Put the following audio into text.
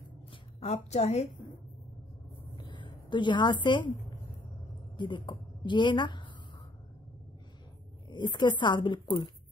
आप चाहे तो यहाँ से ये देखो, ये ना इसके साथ बिल्कुल।